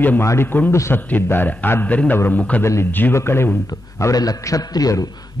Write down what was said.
ಮಾಡಿಕೊಂಡು ಸತ್ತಿದ್ದಾರೆ. ಆದ್ದರಿಂದ ಅವರ ಮುಖದಲ್ಲಿ ಜೀವಕಳೆ ಉಂಟು. ಅವರೆಲ್ಲ ಕ್ಷತ್ರಿಯರು.